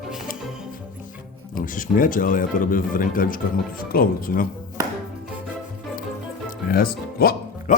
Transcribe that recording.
No się śmiejecie, ale ja to robię w rękawiczkach motocyklowych, co nie? Jest. O! O!